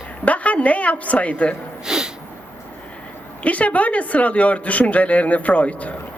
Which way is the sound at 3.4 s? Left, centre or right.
Left.